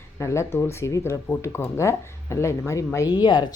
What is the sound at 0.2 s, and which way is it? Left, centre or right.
Speech, left.